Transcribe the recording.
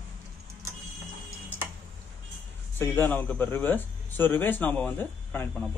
So இதுதான் நமக்கு இப்போ reverse. So reverse நாம் வந்து கனெக்ட் பண்ண போகிறோம்.